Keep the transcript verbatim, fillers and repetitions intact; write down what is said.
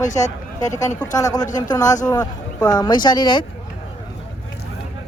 म्हशी आहेत. त्या ठिकाणी खूप चांगल्या क्वालिटीच्या मित्रांनो आज अ, प- म्हशी आलेल्या आहेत.